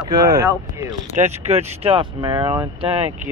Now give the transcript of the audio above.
Good. Help you. That's good stuff, Marilyn. Thank you.